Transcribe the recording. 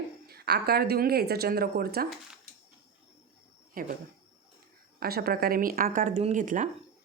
आकार देऊन घ्यायचा चंद्रकोरचा. हे बघा, अशा प्रकारे मी आकार देऊन घेतला.